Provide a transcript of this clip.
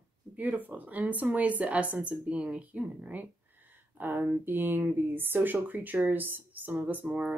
Beautiful. And in some ways, the essence of being a human, right? Being these social creatures, some of us more,